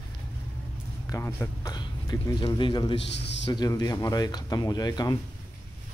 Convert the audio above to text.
कहाँ तक, कितनी जल्दी जल्दी से जल्दी हमारा ये ख़त्म हो जाए काम।